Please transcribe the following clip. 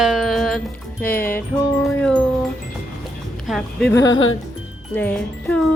Birthday to you. Happy birthday to.